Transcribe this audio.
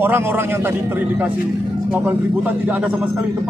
Orang-orang yang tadi terindikasi melakukan keributan tidak ada sama sekali di tempat.